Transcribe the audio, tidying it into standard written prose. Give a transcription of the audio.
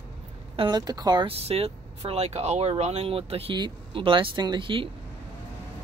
And let the car sit for like an hour running with the heat, blasting the heat.